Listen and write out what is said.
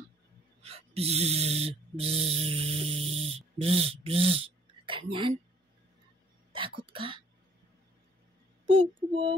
Bzzz, bzzz, bzzz, bzzz. Ganyan? Takot ka? Buku.